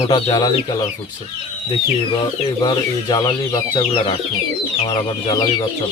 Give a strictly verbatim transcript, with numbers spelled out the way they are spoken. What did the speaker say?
ওটা জালালি কালার ফুটছে। দেখি এবার এবার এই জালালি বাচ্চাগুলো রাখবো, আমার আবার জালালি বাচ্চা।